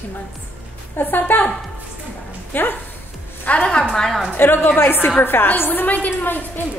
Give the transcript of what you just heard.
2 months. That's not bad. It's not bad. Yeah. I don't have mine on. It'll go by super fast. Wait, when am I getting my expander?